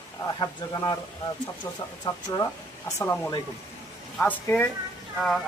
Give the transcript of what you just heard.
হেফজখানার ছাত্ররা, আসসালামু আলাইকুম। আজকে।